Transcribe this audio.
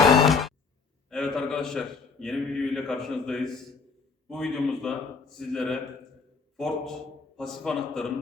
Evet arkadaşlar, yeni bir video ile karşınızdayız. Bu videomuzda sizlere Ford pasif anahtarın